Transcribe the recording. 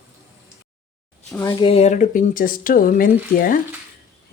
ಹಾಗೆ 2 ಪಿಂಚಷ್ಟು ಮೆಂತ್ಯ.